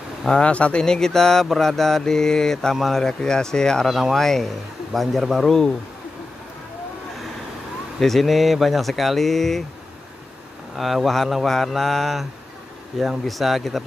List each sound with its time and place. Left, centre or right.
0.4 s speech: left
0.8 s mantra: centre
2.7 s speech: centre
3.0 s mantra: centre
3.8 s speech: centre
8.0 s speech: centre
10.8 s speech: centre
13.3 s speech: centre